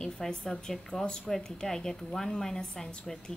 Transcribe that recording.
If I subject cos square theta, I get 1 minus sine square theta.